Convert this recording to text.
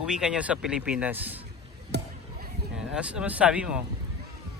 Uwi ka niya sa Pilipinas. Yan. Ano masasabi mo?